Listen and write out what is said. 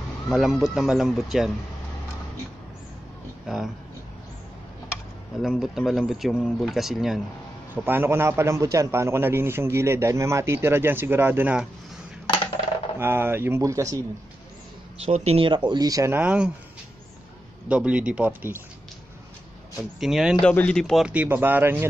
Malambot na malambot yan. Malambot na malambot yung Vulcaseal niyan. So paano ko napalambot yan? Paano ko nalinis yung gilid? Dahil may matitira dyan sigurado na yung Vulcaseal. So tinira ko uli siya ng WD-40. Pag tinira yung WD-40, babaran nyo.